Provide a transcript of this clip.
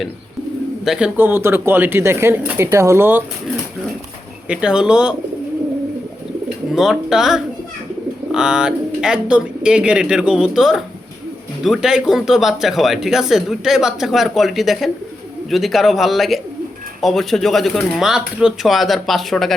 দেখেন কবুতরের কোয়ালিটি দেখেন, এটা হলো নটটা, আর একদম এ গ্রেডের কবুতর। দুটাই কিন্তু বাচ্চা খাওয়ায়, ঠিক আছে? দুইটাই বাচ্চা খাওয়ার কোয়ালিটি দেখেন। যদি কারো ভাল লাগে অবশ্যই যোগাযোগ করুন। মাত্র 6500 টাকা।